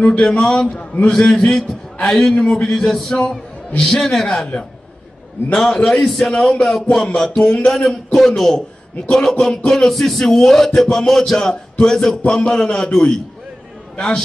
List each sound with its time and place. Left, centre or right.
0.0 s a man's voice: left
1.0 s a man's voice: centre
2.5 s a man's voice: centre
5.8 s a man's voice: centre
7.7 s a man's voice: centre